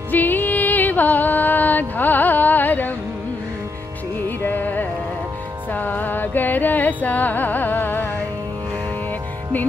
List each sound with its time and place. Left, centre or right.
0.1 s music: left
4.4 s music: left